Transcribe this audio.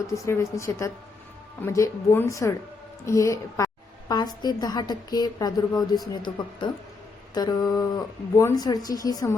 तिसऱ्या वेचणी शेतात म्हणजे बोंडसड हे 5 ते 10% प्रादुर्भाव दिसून येतो फक्त. तर बोंडसडची ही समस्या.